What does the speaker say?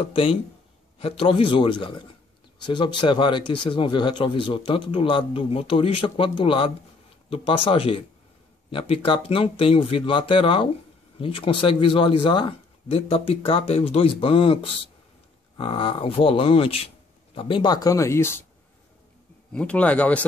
Tem retrovisores, galera. Se vocês observarem aqui, vocês vão ver o retrovisor tanto do lado do motorista quanto do lado do passageiro. E a picape não tem o vidro lateral. A gente consegue visualizar dentro da picape aí os dois bancos, o volante. Tá bem bacana isso. Muito legal essa.